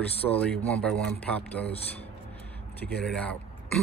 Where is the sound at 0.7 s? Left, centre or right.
Centre.